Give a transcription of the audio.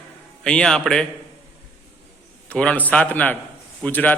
અહીંયા આપણે ધોરણ 7ના ગુજરાત.